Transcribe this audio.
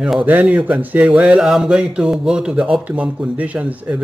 Then you can say, well, I'm going to go to the optimum conditions.